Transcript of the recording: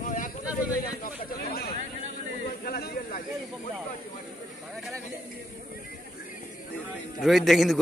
রোহিত দা কিন্তু।